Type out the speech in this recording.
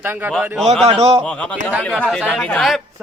બોગા કાઢો.